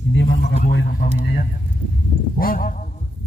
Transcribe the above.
Hindi man makabuhay ng pamilya yan. Huwag.